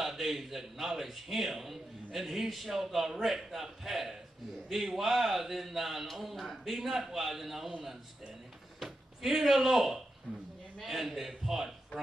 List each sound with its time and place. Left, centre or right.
0.0 s a man's voice: centre
8.7 s speech: centre
10.3 s a woman's voice: right
10.9 s a man's voice: centre